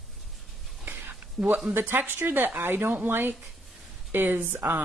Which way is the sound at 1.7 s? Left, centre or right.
Right.